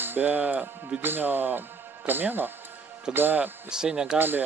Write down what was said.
Be vidinio kamieno, kada jisai negali.